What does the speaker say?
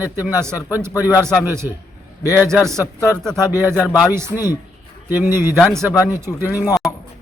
તેમના સરપંચ પરિવાર સામે છે. 2017 તથા 2022ની તેમની વિધાનસભાની ચૂંટણીમાં.